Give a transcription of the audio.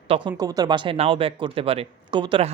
তখন কবুতর বাসায় নাও ব্যাক করতে পারে। কবুতরের।